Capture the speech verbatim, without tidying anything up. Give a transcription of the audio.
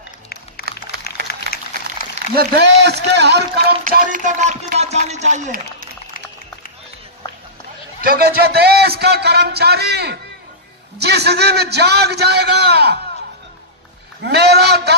ये देश के हर कर्मचारी तक आपकी बात जानी चाहिए, क्योंकि जो देश का कर्मचारी जिस दिन जाग जाएगा, मेरा।